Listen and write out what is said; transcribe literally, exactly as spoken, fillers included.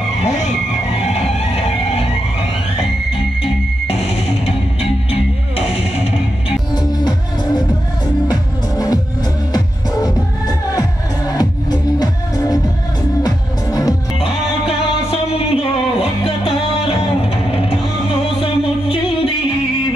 ఆకాశంలో ఒక్క తార నా కోసం వచ్చింది.